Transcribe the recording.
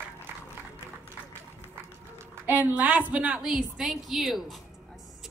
And last but not least, thank you.